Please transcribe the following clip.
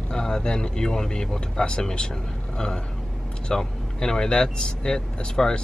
then you won't be able to pass emission. So anyway, that's it as far as